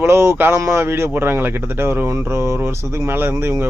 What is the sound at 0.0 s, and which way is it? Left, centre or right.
Speech, right.